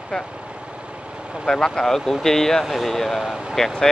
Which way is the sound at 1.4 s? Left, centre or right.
Centre.